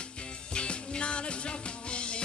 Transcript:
Not a drop on me.